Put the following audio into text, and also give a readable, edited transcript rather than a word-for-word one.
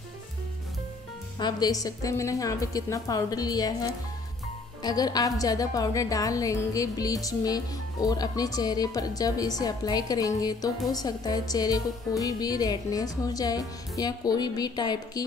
आप देख सकते हैं मैंने यहाँ पे कितना पाउडर लिया है। अगर आप ज़्यादा पाउडर डाल लेंगे ब्लीच में और अपने चेहरे पर जब इसे अप्लाई करेंगे तो हो सकता है चेहरे को कोई भी रेडनेस हो जाए या कोई भी टाइप की।